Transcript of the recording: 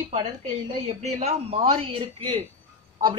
படற்கையில எப்படியெல்லாம் மாறி இருக்கு.